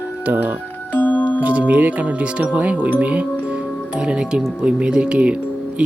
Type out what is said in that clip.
তো যদি মেয়েদের কারণে ডিস্টার্ব হয় ওই মেয়ে, তাহলে নাকি ওই মেয়েদেরকে।